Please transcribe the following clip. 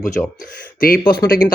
বুঝো? তো এই প্রশ্নটা কিন্তু।